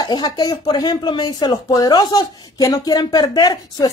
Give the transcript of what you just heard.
Es aquellos, por ejemplo, me dice, los poderosos que no quieren perder su